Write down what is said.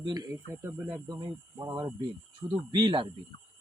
বিল, এই সাইডটা বিল একদমই বরাবর বিল, শুধু বিল আর বিল।